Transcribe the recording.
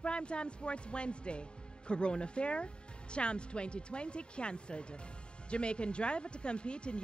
Primetime Sports Wednesday. Corona Fair, Champs 2020 cancelled. Jamaican driver to compete in